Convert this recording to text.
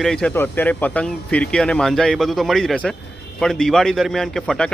રહી છે, તો અત્યારે પતંગ, ફિરકી અને માંજા એ બધું તો મળી જ રહેશે, પણ દિવાળી દરમિયાન કે ફટાકડા.